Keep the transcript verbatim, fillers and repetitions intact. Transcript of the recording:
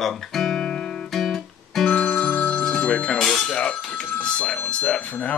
Um, this is the way it kind of worked out. We can silence that for now.